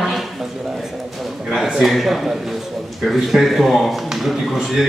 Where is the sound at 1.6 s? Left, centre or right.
Centre.